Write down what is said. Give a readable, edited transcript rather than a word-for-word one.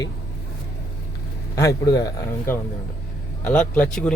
ఇప్పుడు ఇంకా ఉంది. అలా క్లచ్ గురించి.